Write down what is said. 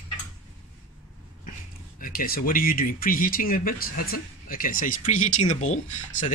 Okay, so what are you doing? Preheating a bit, Hudson? Okay, so he's preheating the ball so